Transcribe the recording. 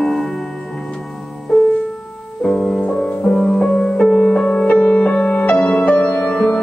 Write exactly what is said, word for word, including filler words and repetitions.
(no speech)